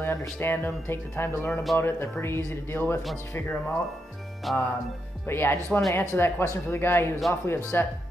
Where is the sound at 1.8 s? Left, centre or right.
Left.